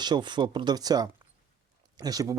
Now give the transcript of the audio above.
Що в продавця. Я ще.